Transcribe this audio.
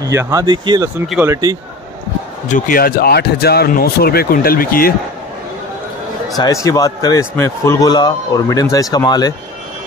यहाँ देखिए लहसुन की क्वालिटी जो कि आज 8,900 रुपये क्विंटल बिकी है। साइज़ की बात करें, इसमें फुल गोला और मीडियम साइज़ का माल है।